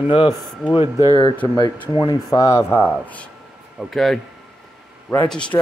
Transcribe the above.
Enough wood there to make 25 hives. Okay? Ratchet strap.